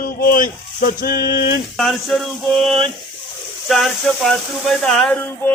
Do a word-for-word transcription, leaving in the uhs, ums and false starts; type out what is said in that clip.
रुपये सचिन, चारशे रुपये, चारशे पाच रुपये, दहा रुपये.